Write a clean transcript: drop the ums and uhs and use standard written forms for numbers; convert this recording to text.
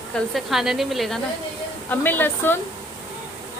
कल से खाना नहीं मिलेगा ना। अम्मी लहसुन।